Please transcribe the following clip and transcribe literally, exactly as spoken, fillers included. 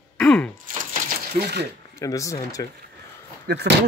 Stupid. And this is Hunter. It's supposed.